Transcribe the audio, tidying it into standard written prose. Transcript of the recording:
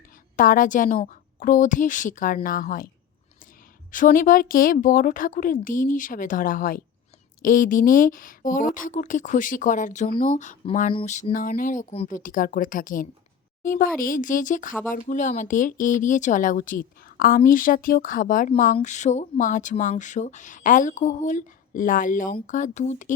তারা যেন ক্রোধের শিকার না হয়। শনিবারকে বড় ঠাকুরের দিন হিসাবে ধরা হয়। এই দিনে বড় ঠাকুরকে খুশি করার জন্য মানুষ নানা রকম প্রতিকার করে থাকেন। শনিবারে যে যে খাবারগুলো আমাদের এড়িয়ে চলা উচিত: আমিষ জাতীয় খাবার, মাংস, মাছ, মাংস, অ্যালকোহল, লাল লঙ্কা, দুধ।